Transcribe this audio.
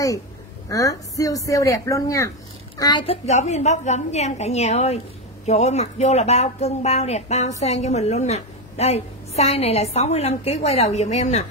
Đó, siêu siêu đẹp luôn nha. Ai thích gấm inbox gấm cho em cả nhà ơi. Trời ơi, mặc vô là bao cưng, bao đẹp, bao sang cho mình luôn nè. Đây, size này là 65 kg quay đầu giùm em nè.